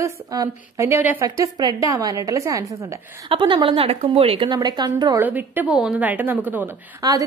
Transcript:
അതിന്റെ ഒരു effect spread ആവാനായിട്ടുള്ള chances ഉണ്ട്. അപ്പൊ നമ്മൾ നടക്കുമ്പോഴേക്കും നമ്മുടെ കൺട്രോൾ വിട്ടുപോകുന്നതായിട്ട് നമുക്ക് തോന്നും. ആദ്യത്തെ